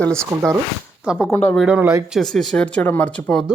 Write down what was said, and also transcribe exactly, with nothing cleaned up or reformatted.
తెలుసుకుంటారు. తప్పకుండా వీడియోను లైక్ చేసి షేర్ చేయడం మర్చిపోవద్దు.